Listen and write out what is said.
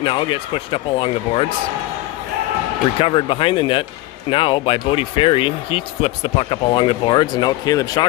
Now gets pushed up along the boards. Recovered behind the net now by Bodie Ferry. He flips the puck up along the boards, and now Caleb Shaw.